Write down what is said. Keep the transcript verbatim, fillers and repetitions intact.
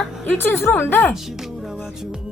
일진스러운데?